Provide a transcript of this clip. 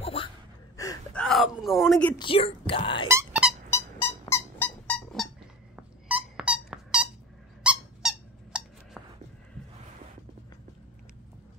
I'm going to get your guy.